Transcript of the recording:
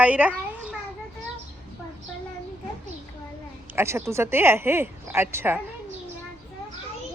आईरा. अच्छा, तुझं ते आहे. अच्छा.